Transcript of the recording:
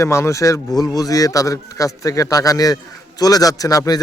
মানুষের ভুল বুঝিয়ে তাদের কাছ থেকে টাকা নিয়ে চলে যাচ্ছেন, আপনি।